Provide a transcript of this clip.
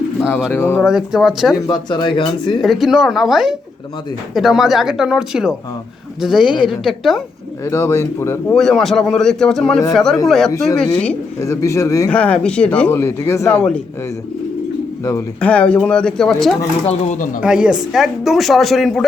আবার বন্ধুরা দেখতে পাচ্ছেন। ডিম বাচ্চা রাইখা আনছি। এটা কি নর না ভাই? এটা মাদি। এটা মাঝে, আগেরটা নর ছিল। হ্যাঁ। যে এটা একটা। এটাও ভাই ইনপুটের। ওই যে মাশাআল্লাহ বন্ধুরা দেখতে পাচ্ছেন, মানে ফেদারগুলো এতই বেশি। এই যে বিশের রিং। হ্যাঁ, বিশের ring. Double E, ঠিক আছে? Double E. এই যে ডাবল ই। হ্যাঁ, ওই যে বন্ধুরা দেখতে পাচ্ছেন। কোনো লোকাল কবুতর না। হ্যাঁ, ইয়েস, একদম সরাসরি ইনপুট।